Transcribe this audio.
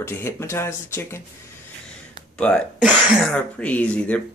To hypnotize the chicken, but they're pretty easy. They're